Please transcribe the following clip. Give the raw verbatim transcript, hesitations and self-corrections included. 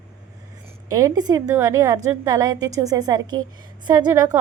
ఏంటి సింధు అని అర్జున్ తల ఎత్తి చూసేసరికి సంజన.